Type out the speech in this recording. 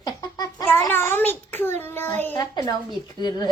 เดี๋ยวน้องบิดคืนเลย น้องบิดคืนเลย